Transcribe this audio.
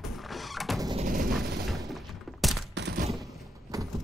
(no speech)